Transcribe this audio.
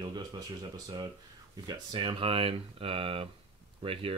Ghostbusters episode. We've got Samhain right here.